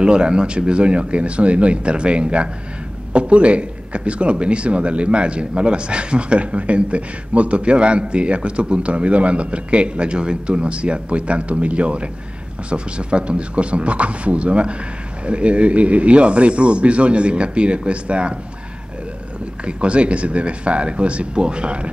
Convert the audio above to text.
Allora non c'è bisogno che nessuno di noi intervenga, oppure capiscono benissimo dalle immagini, ma allora saremmo veramente molto più avanti e a questo punto non mi domando perché la gioventù non sia poi tanto migliore. Non so, forse ho fatto un discorso un po' confuso, ma io avrei proprio bisogno di capire che cos'è che si deve fare, cosa si può fare.